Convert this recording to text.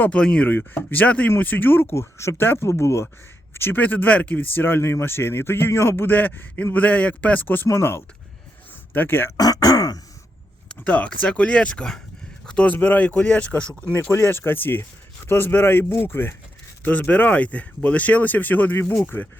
Планую? Взяти йому цю дюрку, щоб тепло було, вчепити дверки від стиральної машини. І тоді в нього буде, він буде як пес-космонавт. Таке. Так, це колечко. Хто збирає колечка, не колечка ці, хто збирає букви, то збирайте, бо лишилося всього дві букви.